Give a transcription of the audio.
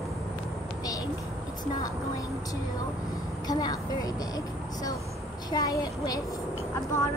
Big. It's not going to come out very big. So try it with a bottle.